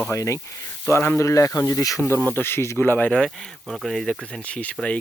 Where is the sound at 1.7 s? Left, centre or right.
Left.